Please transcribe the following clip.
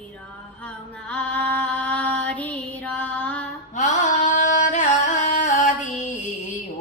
아리랑 아라리요.